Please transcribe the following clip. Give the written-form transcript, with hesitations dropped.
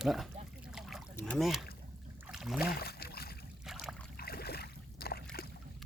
มาแม่ มาแม่